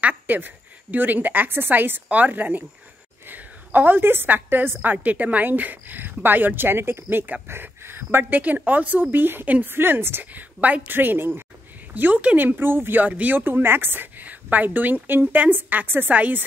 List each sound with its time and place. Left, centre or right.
0.0 s a sound: right
0.9 s a woman's voice: right
11.9 s speech: right